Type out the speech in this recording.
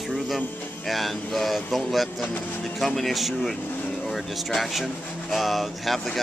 Through them and don't let them become an issue or a distraction. Have the